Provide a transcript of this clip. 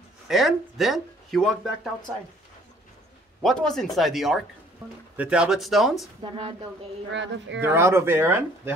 And then he walked back outside. What was inside the ark? The tablet stones? The rod of Aaron. The rod of Aaron. The